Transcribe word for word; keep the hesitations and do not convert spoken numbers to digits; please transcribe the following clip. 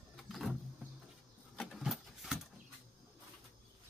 (no speech)